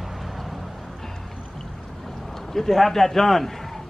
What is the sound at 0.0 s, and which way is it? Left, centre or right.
Vehicle, centre.